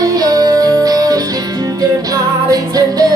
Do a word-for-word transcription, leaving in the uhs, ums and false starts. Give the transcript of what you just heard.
Gift you gave not intended.